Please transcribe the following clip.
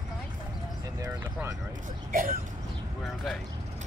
And they're in the front, right? Where are they?